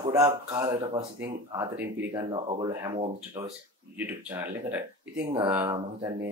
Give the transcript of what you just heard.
ගොඩාක් කාලයකට පස්සේ ඉතින් ආදරෙන් පිළිගන්නවා ඔයගොල්ලෝ හැමෝම Mr. Toys YouTube channel එකට. ඉතින් මම හිතන්නේ.